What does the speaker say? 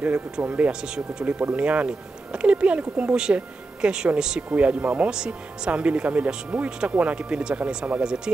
Endelee kutuombea sisi huku tulipo duniani. Lakini pia nikukumbushe, kesho ni siku ya Jumamosi saa 2 kamili asubuhi tutakuwa na kipindi cha Kanisa Magazetini.